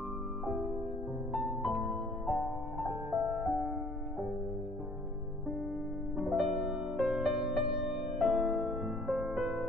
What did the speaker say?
(no speech)